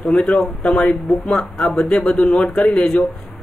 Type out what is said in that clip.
તો મિત્રો, તમારી બુકમાં આ બધે બધું નોટ કરી લેજો.